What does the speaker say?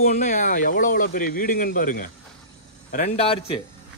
ஒன்று எவ்வளோ எவ்வளோ பெரிய வீடுங்கன்னு பாருங்க. 2 ஆர்ச்சு.